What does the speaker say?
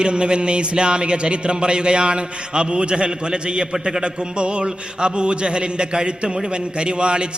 ുവെന്ന് ഇസ്ലാമിക ചരിത്രം പറയുകയാണ്. അബൂജഹൽ കൊല ചെയ്യപ്പെട്ട് കിടക്കുമ്പോൾ അബൂജഹലിന്റെ കഴുത്ത് മുഴുവൻ കരിവാളിച്ച്.